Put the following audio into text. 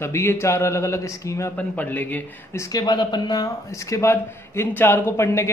तभी ये चार अलग अलग स्कीमें अपन पढ़ लेंगे। इसके बाद इन चार को पढ़ने के।